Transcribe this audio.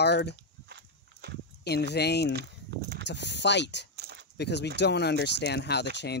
Hard in vain to fight because we don't understand how the change.